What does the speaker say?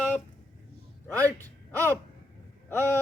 Up, right, up.